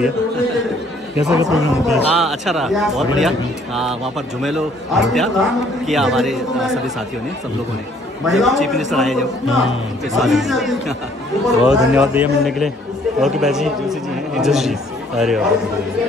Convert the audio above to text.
कैसा लगा प्रोग्राम? हाँ, अच्छा रहा, बहुत बढ़िया। हाँ, वहाँ पर झुमेलो नृत्य किया हमारे सभी साथियों ने, सब लोगों ने। जब चीफ मिनिस्टर आए जब उनके साथ। बहुत धन्यवाद भैया मिलने के लिए। ओके भाई जी, जोशी जी हैं। जोशी जी, अरे वाह।